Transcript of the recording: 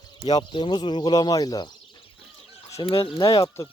Yaptığımız uygulamayla. Şimdi ne yaptık?